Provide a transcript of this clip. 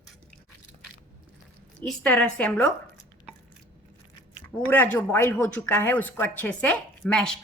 इस तरह से हम लोग पूरा जो बॉईल हो चुका है उसको अच्छे से मैश।